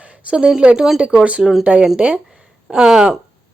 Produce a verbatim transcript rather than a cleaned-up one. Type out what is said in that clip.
So దీంట్లో ఎటువంటి కోర్సులు ఉంటాయంటే.